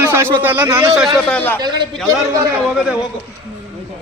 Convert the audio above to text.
ಶಾಶ್ವತ ಅಲ್ಲ, ನಾನು ಶಾಶ್ವತ ಅಲ್ಲ, ಎಲ್ಲರೂ ಒಂದೇ ಹೋಗೋದೆ ಹೋಗು.